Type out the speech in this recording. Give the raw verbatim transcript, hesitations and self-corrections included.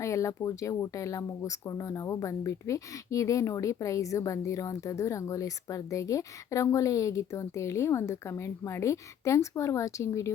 ಎಲ್ಲ ಪೂಜೆ ಊಟ ಎಲ್ಲ ಮುಗಿಸ್ಕೊಂಡು ನಾವು ಬಂದುಬಿಟ್ವಿ. ಇದೇ ನೋಡಿ ಪ್ರೈಸು ಬಂದಿರೋ ಅಂಥದ್ದು ರಂಗೋಲಿ ಸ್ಪರ್ಧೆಗೆ. ರಂಗೋಲಿ ಹೇಗಿತ್ತು ಅಂತೇಳಿ ಒಂದು ಕಮೆಂಟ್ ಮಾಡಿ. Thanks for watching video.